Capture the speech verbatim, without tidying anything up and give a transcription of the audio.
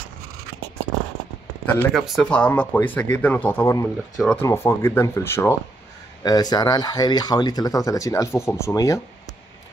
تلاجة بصفة عامة كويسة جدا وتعتبر من الاختيارات الموفقة جدا في الشراء. آه، سعرها الحالي حوالي تلاتة وتلاتين ألف وخمسمية.